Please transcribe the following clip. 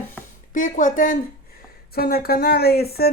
Piekła ten, co na kanale jest.